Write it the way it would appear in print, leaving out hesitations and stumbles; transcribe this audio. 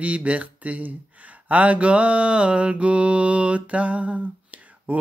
Liberté à Golgotha.